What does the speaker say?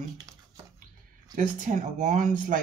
This Ten of Wands, like,